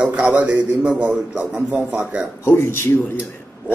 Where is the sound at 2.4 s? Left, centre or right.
Left.